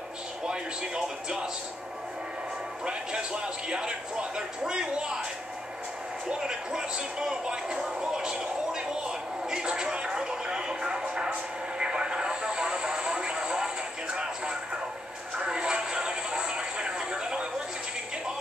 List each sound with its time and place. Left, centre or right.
0.5 s speech: centre
2.8 s speech: centre
6.2 s speech: centre
11.8 s vehicle: centre
14.1 s music: centre
15.3 s a sound: centre